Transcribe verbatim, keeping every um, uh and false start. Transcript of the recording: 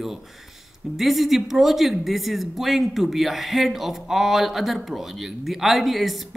This is the project. This is going to be ahead of all other projects. The idea is.